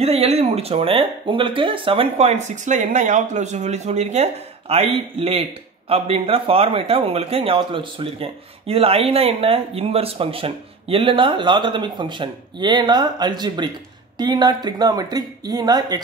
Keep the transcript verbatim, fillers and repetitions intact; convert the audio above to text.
இதை எழுதி முடிச்ச உடனே உங்களுக்கு செவன் பாயிண்ட் சிக்ஸில் என்ன ஞாபகத்தில் வச்சு சொல்லி சொல்லியிருக்கேன், ஐ லேட் அப்படின்ற ஃபார்மேட்டை உங்களுக்கு ஞாபகத்தில் வச்சு சொல்லியிருக்கேன். இதில் ஐனா என்ன? இன்வெர்ஸ் ஃபங்க்ஷன், எல்லுனா லாகரிதமிக் ஃபங்க்ஷன், ஏனா அல்ஜிப்ரிக், டீனா ட்ரிக்னாமெட்ரிக், ஈனா.